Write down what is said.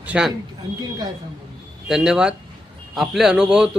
छान. आणखीन काय सांगू? धन्यवाद. आपले अनुभव.